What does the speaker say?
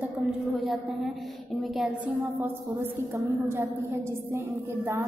कमज़ोर हो जाते हैं। इनमें कैल्शियम और फास्फोरस की कमी हो जाती है, जिससे इनके दांत।